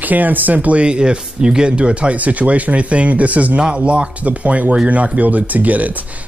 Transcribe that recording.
Can simply, if you get into a tight situation or anything, this is not locked to the point where you're not gonna be able to get it.